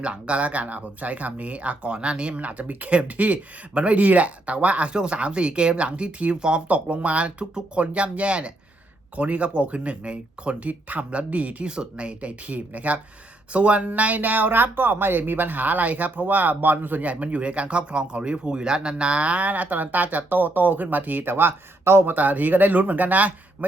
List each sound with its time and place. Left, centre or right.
0.0 s speech: right
21.8 s speech: right
22.1 s speech: right